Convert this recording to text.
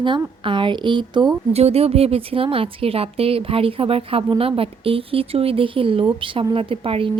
আর এই তো, যদিও ভেবেছিলাম আজকে রাতে ভারী খাবার খাবো না, বাট এই খিচুড়ি দেখে লোভ সামলাতে পারিনি।